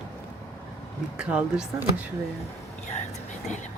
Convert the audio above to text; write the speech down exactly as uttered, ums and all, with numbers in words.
Bir kaldırsana şuraya. Yardım edelim.